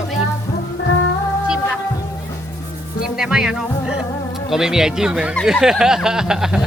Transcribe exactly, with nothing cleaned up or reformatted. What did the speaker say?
ชิมละ ชิมได้ไหมอะน้อง ก็ไม่มีไอจิ้มเลย